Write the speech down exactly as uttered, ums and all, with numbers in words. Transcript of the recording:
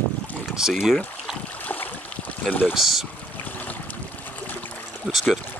You can see here, it looks looks good.